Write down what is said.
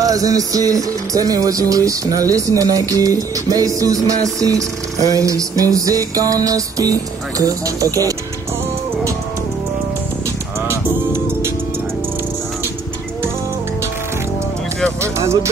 In the city, tell me what you wish, and I listen and I get it. Made suits my seats, I release music on the speaker. Okay. You see that foot? I look.